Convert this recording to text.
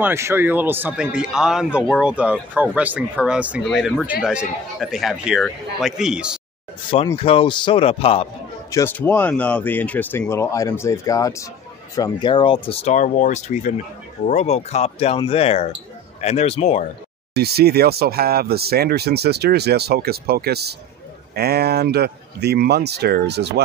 Want to show you a little something beyond the world of pro wrestling related merchandising that they have here, like these. Funko Soda Pop. Just one of the interesting little items they've got, from Geralt to Star Wars to even RoboCop down there. And there's more. You see, they also have the Sanderson sisters, yes, Hocus Pocus, and the Munsters as well.